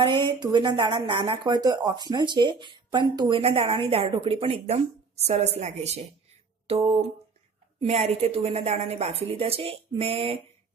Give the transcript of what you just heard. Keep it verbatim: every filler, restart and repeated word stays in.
તમારે તુવેરના દાણા ના નાખવા હોય તો ઓપ્શનલ છે, પણ તુવેરના દાણાની દાળ ઢોકળી પણ એકદમ સરસ લાગે છે. તો મેં આ રીતે તુવેરના દાણાને બાફી લીધા છે. મેં.